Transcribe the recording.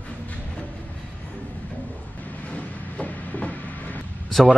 So what